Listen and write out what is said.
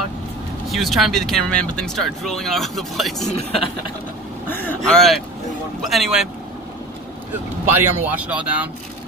He was trying to be the cameraman, but then he started drooling all over the place. All right. But anyway, BodyArmor washed it all down.